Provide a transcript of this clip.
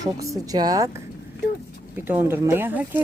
Çok sıcak. Bir dondurmayı hak.